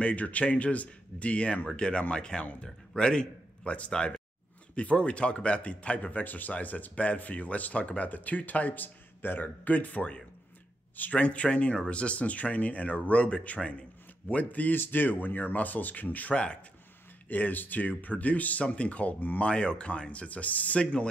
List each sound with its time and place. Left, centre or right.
0.0 s speech: left
17.3 s speech: left
19.5 s speech: left